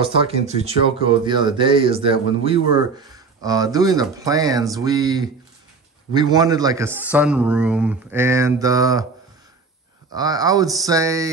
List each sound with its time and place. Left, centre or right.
0.0 s a man's voice: centre
10.1 s a man's voice: centre